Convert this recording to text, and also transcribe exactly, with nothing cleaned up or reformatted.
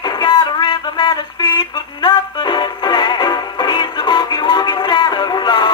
Got a rhythm and a speed, but nothing is slack. He's the boogie woogie Santa Claus.